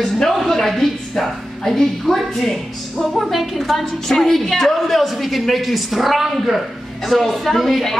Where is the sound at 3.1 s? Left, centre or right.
Centre.